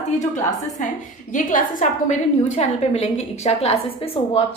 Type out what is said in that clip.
ये जो क्लासेस हैं, ये क्लासेस आपको मेरे न्यू चैनल पे मिलेंगी, इक्षा क्लासेस पे। सो वो आप